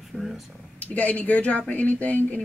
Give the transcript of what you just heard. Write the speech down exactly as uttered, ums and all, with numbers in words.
For real, so. You got any gear dropping anything? Any